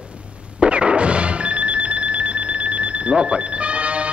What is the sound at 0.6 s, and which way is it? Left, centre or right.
Alarm clock, right.